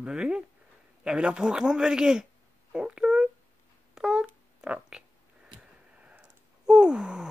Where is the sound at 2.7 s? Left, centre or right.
Centre.